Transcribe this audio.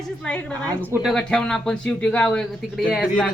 नाही इकडं राहायची. अगं कुठं का ठेवणार, पण शेवटी गाव आहे, तिकडे यायच.